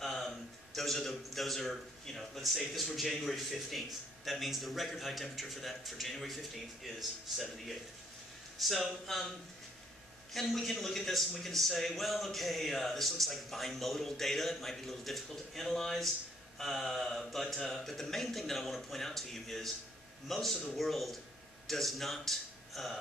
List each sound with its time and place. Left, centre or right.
0.0 s a sound: centre
0.7 s a man's voice: centre
10.3 s a man's voice: centre